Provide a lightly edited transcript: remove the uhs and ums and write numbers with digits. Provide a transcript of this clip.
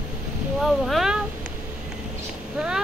वहाँ।